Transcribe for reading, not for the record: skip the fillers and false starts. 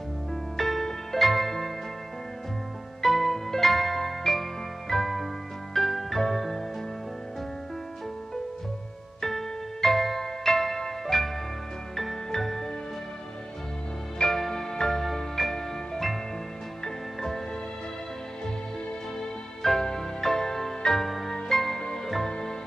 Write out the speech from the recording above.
(no speech)